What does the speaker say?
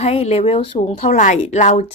ให้เลเวลสูงเท่าไหร่เรา